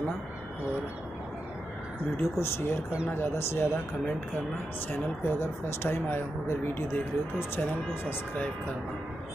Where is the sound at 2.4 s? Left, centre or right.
Left.